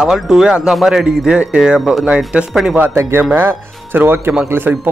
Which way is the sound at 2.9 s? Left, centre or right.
Right.